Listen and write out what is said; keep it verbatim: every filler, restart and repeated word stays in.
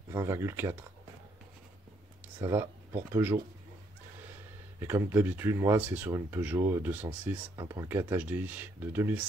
vingt virgule quatre. Ça va pour Peugeot. Et comme d'habitude, moi, c'est sur une Peugeot deux cent six un point quatre H D I de deux mille.